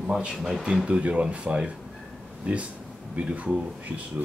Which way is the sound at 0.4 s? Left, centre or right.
Centre.